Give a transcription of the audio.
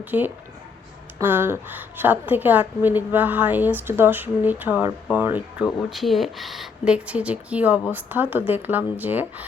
7 থেকে 8 মিনিট বা highest 10 minute হওয়ার পর একটু উঠিয়ে দেখছি যে কি অবস্থা। তো দেখলাম যে